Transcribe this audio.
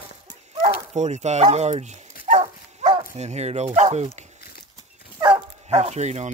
45 yards in here at Old Spook. He's treed on.